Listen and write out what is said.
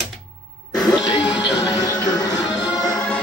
Page of history.